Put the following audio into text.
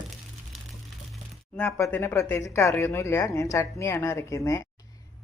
ഇന്ന് അപ്പത്തിന് പ്രത്യേകിച്ച് കറിയൊന്നുമില്ല, ഞാൻ ചട്നിയാണ് അരയ്ക്കുന്നത്.